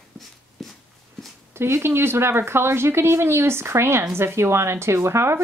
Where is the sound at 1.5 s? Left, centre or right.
Right.